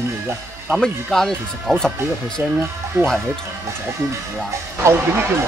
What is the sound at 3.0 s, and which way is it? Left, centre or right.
Speech, right.